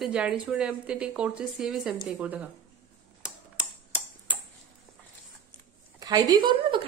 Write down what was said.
ଜାଣି ଶୁଣି ଏମିତି ଟିକେ କରୁଛି, ସିଏ ବି ସେମିତି କରୁଛି। ଦେଖ, ଖାଇଦେଇ କରୁନ ତ।